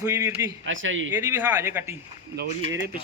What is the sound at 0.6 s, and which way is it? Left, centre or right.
Speech, right.